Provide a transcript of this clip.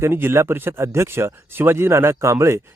ठिकाणी जिल्हा परिषद अध्यक्ष शिवाजी नाना कांबळे.